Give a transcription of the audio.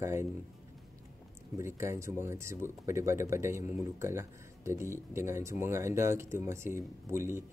Akan berikan sumbangan tersebut kepada badan-badan yang memerlukan lah. Jadi dengan sumbangan anda, kita masih boleh.